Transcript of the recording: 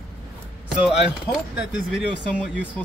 So I hope that this video is somewhat useful.